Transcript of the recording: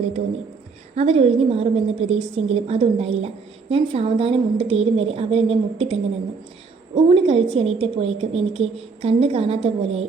തോന്നി. അവരൊഴിഞ്ഞു മാറുമെന്ന് പ്രതീക്ഷിച്ചെങ്കിലും അതുണ്ടായില്ല. ഞാൻ സാവധാനം ഉണ്ട് തീരും വരെ അവരെന്നെ മുട്ടി തന്നെ നിന്നു. ഊണ് കഴിച്ച് എണീറ്റപ്പോഴേക്കും എനിക്ക് കണ്ണ് കാണാത്ത പോലെയായി.